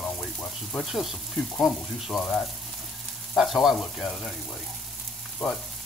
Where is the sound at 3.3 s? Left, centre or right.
Centre.